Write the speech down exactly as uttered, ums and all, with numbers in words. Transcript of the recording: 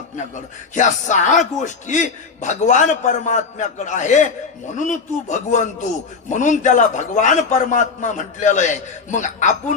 परमात्म्याकडं. ह्या सहा गोष्टी भगवान परमात्म्याकडं आहे, म्हणून तू भगवंतू, म्हणून त्याला भगवान परमात्मा म्हटलेलं आहे. मग आपण.